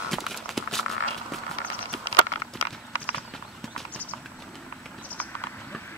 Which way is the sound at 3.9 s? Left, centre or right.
Centre.